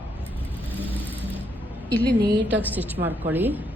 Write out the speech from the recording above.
ಇಲ್ಲಿ ನೀಟಾಗಿ ಸ್ಟಿಚ್ ಮಾಡ್ಕೊಳ್ಳಿ.